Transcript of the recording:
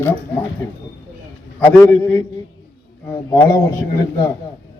ಮಾಡ್ತೀವಿ. ಅದೇ ರೀತಿ ಬಹಳ ವರ್ಷಗಳಿಂದ.